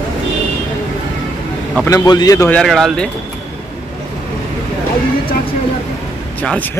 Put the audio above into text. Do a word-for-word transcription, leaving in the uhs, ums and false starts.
अपने बोल दीजिए दो हज़ार का डाल दे। डाल दीजिए चार छः हज़ार के। चार छः।